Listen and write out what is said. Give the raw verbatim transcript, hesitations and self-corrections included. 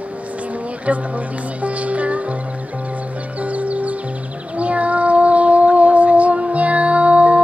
Ke mně do klubíčka. Mňau, mňau.